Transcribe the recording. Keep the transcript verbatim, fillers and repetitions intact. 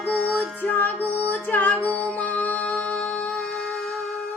জাগো জাগো মা।